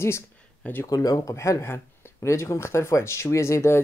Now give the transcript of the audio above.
Disque غادي يكون العمق بحال بحال، ولا غادي يكون مختلف واحد شوية زايدة.